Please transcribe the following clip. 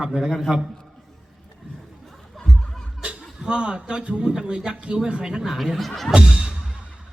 บหน่อยแล้วกันครับ พ่อเจ้าชู้จังเลยยักคิ้วให้ใครนักหนาเนี่ย